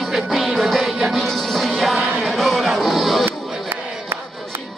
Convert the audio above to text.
Peppino e degli amici siciliani. Allora 1, 2, 3, 4, 5.